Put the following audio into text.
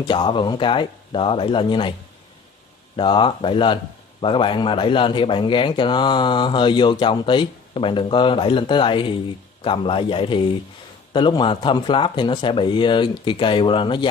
Trỏ và ngón cái đó, đẩy lên như này. Đó, đẩy lên. Và các bạn mà đẩy lên thì các bạn gán cho nó hơi vô trong tí, các bạn đừng có đẩy lên tới đây thì cầm lại vậy thì tới lúc mà thumb flap thì nó sẽ bị kỳ kỳ hoặc là nó.